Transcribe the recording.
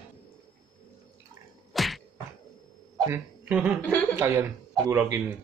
ใจเย็นดูเรากิน